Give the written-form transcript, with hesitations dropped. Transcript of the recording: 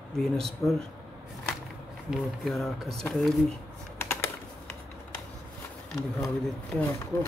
Venus पर। बहुत प्यारा कैसेट है ये भी, दिखा भी देते हैं आपको।